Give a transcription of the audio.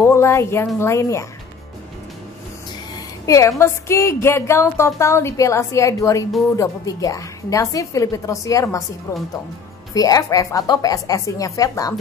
Bola yang lainnya. Ya, meski gagal total di Piala Asia 2023, nasib Philippe Troussier masih beruntung. VFF atau PSSI-nya Vietnam.